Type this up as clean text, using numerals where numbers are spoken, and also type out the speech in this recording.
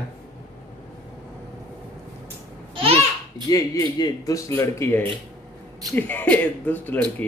ये दुष्ट लड़की है, ये दुष्ट लड़की।